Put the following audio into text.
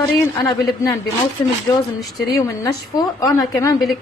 أنا بلبنان بموسم الجوز بنشتريه ومنشفه، وأنا كمان.